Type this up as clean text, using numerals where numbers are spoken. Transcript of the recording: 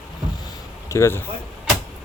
ঠিক আছে।